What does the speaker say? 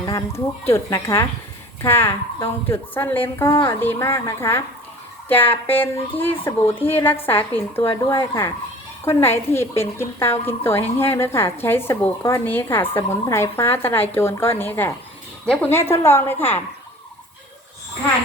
ทำทุกจุดนะคะ ค่ะ ตรงจุดซ่อนเร้นก็ดีมากนะคะ จะเป็นที่สบู่ที่รักษากลิ่นตัวด้วยค่ะ คนไหนที่เป็นกินเตากินตัวแห้งๆเลยค่ะ ใช้สบู่ก้อนนี้ค่ะ สมุนไพรฟ้าทะลายโจรก้อนนี้ค่ะ เดี๋ยวคุณแม่ทดลองเลยค่ะ ค่ะ